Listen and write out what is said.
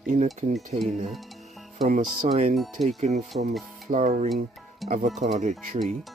In a container from a scion taken from a flowering avocado tree.